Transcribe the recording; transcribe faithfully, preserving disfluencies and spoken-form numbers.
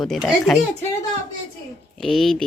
দেখাই। এই।